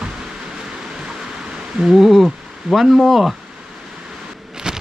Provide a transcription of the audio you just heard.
Ooh, one more.